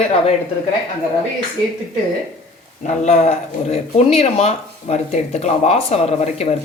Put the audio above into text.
ரவை எடுத்துருக்கிறேன். அந்த ரவையை சேர்த்துட்டு நல்லா ஒரு பொன்னிறமாக வறுத்து எடுத்துக்கலாம். வாசம் வர்ற வரைக்கும் வறுத்து.